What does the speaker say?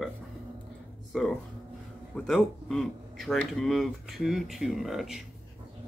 So, without trying to move too much.